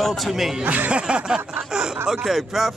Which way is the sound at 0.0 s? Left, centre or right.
Centre.